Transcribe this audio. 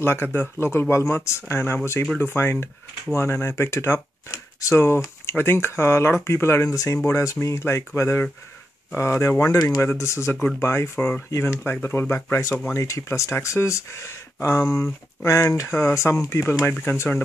Luck at the local Walmarts, and I was able to find one and I picked it up. So I think a lot of people are in the same boat as me, like whether they're wondering whether this is a good buy for even like the rollback price of 180 plus taxes. And some people might be concerned.